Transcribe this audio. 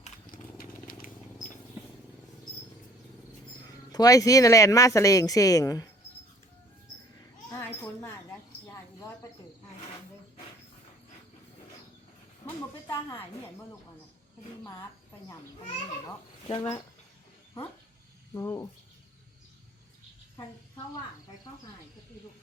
ผัวไอ้ซีน่ะแล่นมาสะเลงเสง หายฝนมาแล้ว อย่าให้อีร้อยไปตึกหายฝนเด้อ มันบ่เป็นตาหายเมียนบ่ลูกอันน่ะ พอดีหมาไปหย่ำไปนี่เนาะ จักละ ฮะ บ่ฮู้ คันเขาว่างไปเขาหายก็คือลูก